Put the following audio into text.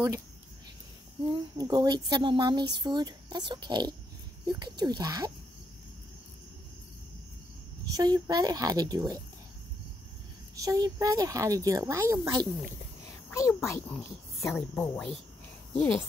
Go eat some of Mommy's food. That's okay. You can do that. Show your brother how to do it. Show your brother how to do it. Why are you biting me? Why are you biting me, silly boy? You're a